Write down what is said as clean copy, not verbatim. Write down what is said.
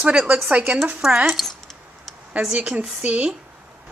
What it looks like in the front, as you can see.